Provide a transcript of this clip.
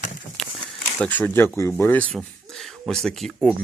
Так що дякую Борису. Ось такий обмін.